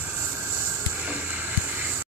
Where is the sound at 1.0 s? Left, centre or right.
Right.